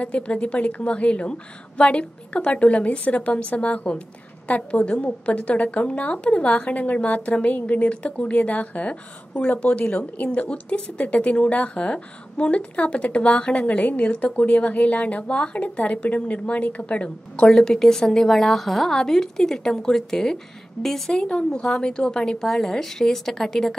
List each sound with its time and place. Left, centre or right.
0.0 s a woman's voice: left
17.5 s a woman's voice: centre